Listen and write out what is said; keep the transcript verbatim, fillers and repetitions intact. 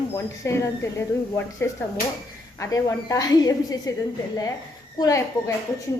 వంట చేయాలని తెలియదు, వంట చేస్తాము. అదే వంట ఏం చేసేదని తెలియలే. కూర అయిపోగా వచ్చింది.